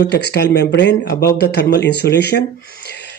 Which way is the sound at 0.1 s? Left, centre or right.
Left.